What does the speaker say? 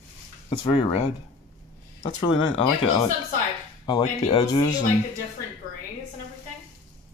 It's very red. That's really nice. I like it. It will subside. I like the edges. And you will see like the different grays and everything.